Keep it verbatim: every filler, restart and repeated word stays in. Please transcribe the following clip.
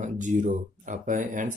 Zero. அப்போ answer.